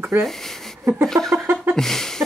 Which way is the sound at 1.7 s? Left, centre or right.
Centre.